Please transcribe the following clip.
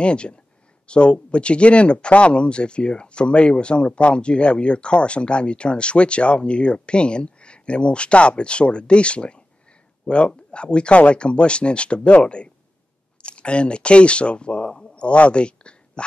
Engine. So, but you get into problems if you're familiar with some of the problems you have with your car. Sometimes you turn the switch off and you hear a ping and it won't stop. It's sort of dieseling. Well, we call that combustion instability. And in the case of a lot of the